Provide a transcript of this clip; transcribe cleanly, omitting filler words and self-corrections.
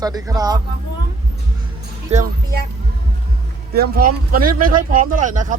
สวัสดีครับ เตรียมพร้อม วันนี้ไม่ค่อยพร้อมเท่าไหร่นะครับ